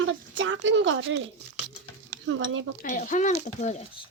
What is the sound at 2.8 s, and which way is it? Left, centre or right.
Speech, left.